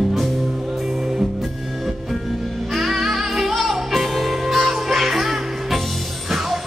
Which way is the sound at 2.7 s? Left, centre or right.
Centre.